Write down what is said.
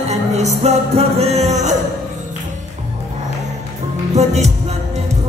And this blood purple, but this blood.